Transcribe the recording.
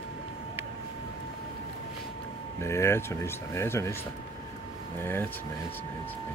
Neću ništa, neću ništa. Neću, neću, neću.